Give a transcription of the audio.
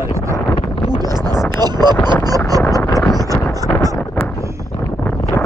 Der ist nass.